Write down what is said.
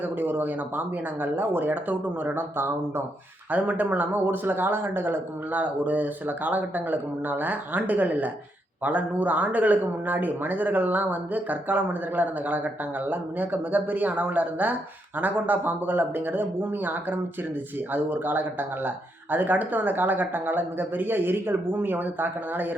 இருக்கக்கூடிய ஒரு வகையான பாம்பு இனங்களில் ஒரு இடத்த விட்டு இன்னொரு இடம் தாண்டும். அது மட்டும் இல்லாமல் ஒரு சில காலகட்டங்களுக்கு முன்னால், ஆண்டுகள் இல்லை, பல நூறு ஆண்டுகளுக்கு முன்னாடி மனிதர்கள்லாம் வந்து கற்கால மனிதர்களாக இருந்த காலகட்டங்களில் மிகப்பெரிய அளவில் இருந்த அனகொண்டா பாம்புகள் அப்படிங்கிறது பூமியை ஆக்கிரமிச்சிருந்துச்சு. அது ஒரு காலகட்டங்களில். அதுக்கு அடுத்து வந்த காலகட்டங்களில் மிகப்பெரிய எரிக்கல் பூமியை வந்து தாக்குனதுனால.